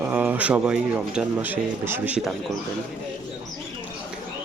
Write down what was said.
সবাই রমজান মাসে বেশি বেশি দান করবেন।